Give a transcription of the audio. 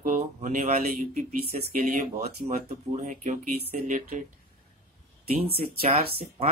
को होने वाले यूपीपीसीएस के लिए बहुत ही महत्वपूर्ण है, क्योंकि इससे रिलेटेड 3 से 4 से 5।